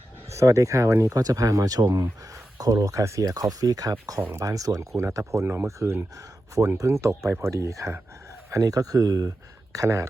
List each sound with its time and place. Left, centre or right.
0.3 s speech: right
2.6 s speech: right
4.2 s speech: right
4.4 s speech: right
4.9 s speech: right